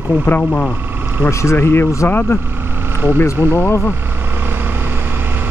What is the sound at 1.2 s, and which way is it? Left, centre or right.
Speech, left.